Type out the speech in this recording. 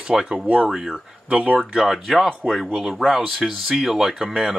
Like a warrior. The Lord God Yahweh will arouse his zeal like a man.